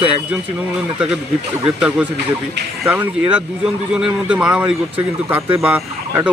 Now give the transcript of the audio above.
তো একজন তৃণমূলের নেতাকে গ্রেপ্তার করেছে বিজেপি, তার মানে কি এরা দুজন দুজনের মধ্যে মারামারি করছে, কিন্তু তাতে বা একটা।